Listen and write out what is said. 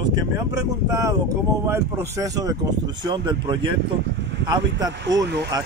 Los que me han preguntado cómo va el proceso de construcción del proyecto Habitat 1.